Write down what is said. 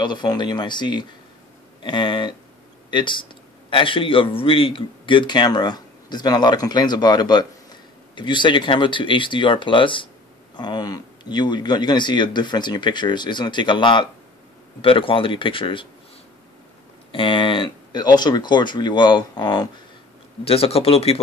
Other phone that you might see, and it's actually a really good camera. There's been a lot of complaints about it, but if you set your camera to HDR plus, you're gonna see a difference in your pictures. It's gonna take a lot better quality pictures, and it also records really well. There's a couple of people.